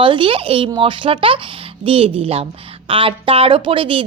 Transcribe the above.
দিয়ে এই মশলাটা দিয়ে দিলাম। আর তার ওপরে দিয়ে